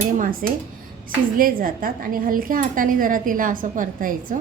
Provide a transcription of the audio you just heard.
मासे शिजले जातात आणि हलक्या हाताने जरा तिला असं परतायचं.